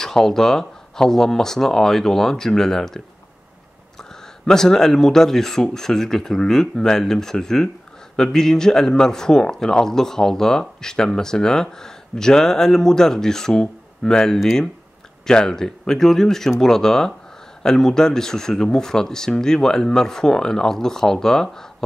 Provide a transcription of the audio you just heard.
Halda hallanmasına aid olan cümlələrdir. Məsələn, əl-müdərrisu sözü götürülüb, müəllim sözü və birinci əl-mərfu', yəni adlıq halda işlənməsinə cəəl-müdərrisu, müəllim gəldi. Və gördüyümüz kimi burada əl-müdərrisu sözü mufrad isimdir və əl-mərfu', yəni adlıq halda.